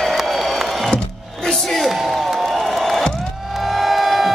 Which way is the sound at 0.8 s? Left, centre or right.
Centre.